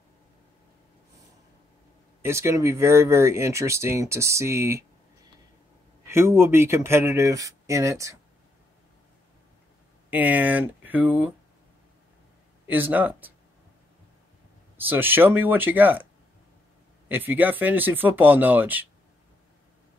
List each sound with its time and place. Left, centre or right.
2.2 s speech: centre
6.0 s speech: centre
10.0 s speech: centre
12.6 s speech: centre
14.8 s speech: centre
17.1 s speech: centre